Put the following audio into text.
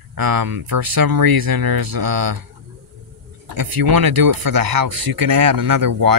For some reason, there's if you want to do it for the house, you can add another wire.